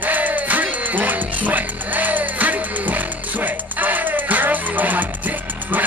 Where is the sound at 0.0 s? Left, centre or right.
Right.